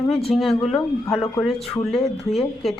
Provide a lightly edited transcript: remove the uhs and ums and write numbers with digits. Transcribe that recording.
আমি ঝিঙেগুলো ভালো করে ছুলে ধুয়ে কেটে।